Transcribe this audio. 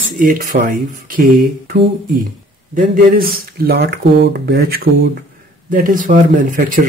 685K2E. Then there is lot code, batch code, that is for manufacturer.